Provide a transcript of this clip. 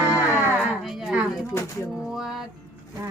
ให้ยาย ขวด